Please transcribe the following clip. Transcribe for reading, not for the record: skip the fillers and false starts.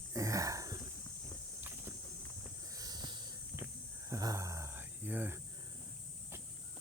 예. 아, 예.